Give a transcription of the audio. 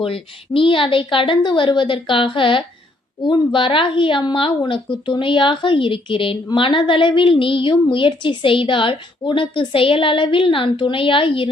நீ அதை கடந்து வருவதற்காக உன் வராகி அம்மா உனக்கு துணையாக இருக்கிறேன். மனதளவில் நீயும் முயற்சி செய்தால் உனக்கு செயலளவில் நான் துணையாய்.